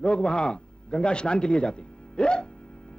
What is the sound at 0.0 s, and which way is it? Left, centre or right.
A man's voice, left.